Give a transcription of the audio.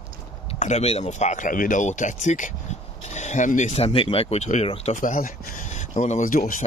Remélem, a Far Cry videó tetszik. Nem néztem még meg, hogy hogy rakta fel. De mondom, az gyors.